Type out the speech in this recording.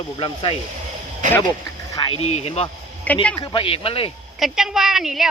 ระบบลำไส้ ระบบถ่ายดีเห็นบ่ นี่คือพระเอกมันเลย ก็จังว่านี่แล้ว